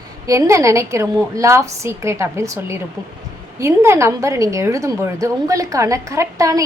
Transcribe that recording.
என்ன நினைக்கிறோமோ law of secret அப்படின்னு சொல்லியிருப்போம். இந்த நம்பரை நீங்கள் எழுதும் பொழுது உங்களுக்கான கரெக்டான